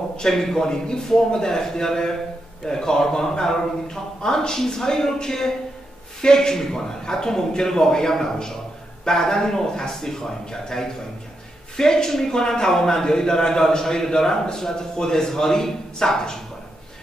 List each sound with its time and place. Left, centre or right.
0.2 s a man's voice: centre